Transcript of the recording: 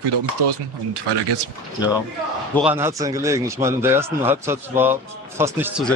Wieder umstoßen und weiter geht's. Ja. Woran hat es denn gelegen? Ich meine, in der ersten Halbzeit war fast nichts zu sehen.